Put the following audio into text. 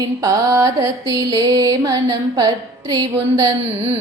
பாதத்திலே மனம் பற்றி உந்தன்.